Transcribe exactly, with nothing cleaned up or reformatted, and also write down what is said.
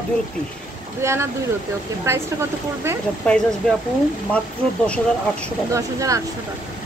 দুরতি। দুই আনা দুই রতি। ওকে, প্রাইসটা কত পড়বে? এটা প্রাইস আসবে আপু মাত্র দশ হাজার আটশো টাকা। দশ হাজার আটশো টাকা।